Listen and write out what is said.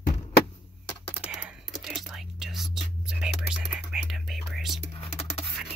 And there's like just some papers in it, random papers. I mean,